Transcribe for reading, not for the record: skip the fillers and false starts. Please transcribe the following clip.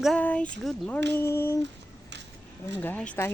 Guys, good morning. Ayan guys, tayo.